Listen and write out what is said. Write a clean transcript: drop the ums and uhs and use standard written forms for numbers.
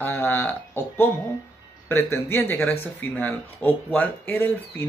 o cómo pretendían llegar a ese final, o cuál era el final.